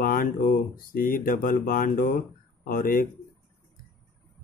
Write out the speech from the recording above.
Bond O, C double bond O और एक।